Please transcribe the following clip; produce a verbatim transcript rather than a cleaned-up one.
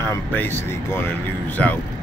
I'm basically gonna lose out.